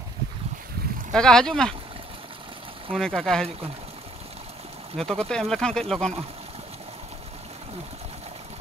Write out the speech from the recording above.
ᱠᱟᱠᱟ ᱦᱤᱡᱩᱜ ᱢᱮ᱾ ᱩᱱᱤ ᱠᱟᱠᱟ ᱦᱤᱡᱩᱜ ᱠᱟᱱᱟ᱾ ᱡᱚᱛᱚ ᱠᱚᱛᱮ ᱮᱢ ᱞᱮᱠᱷᱟᱱ ᱠᱟᱹᱡ ᱞᱚᱜᱚᱱᱚᱜᱼᱟ᱾